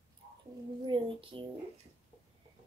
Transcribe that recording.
Really cute.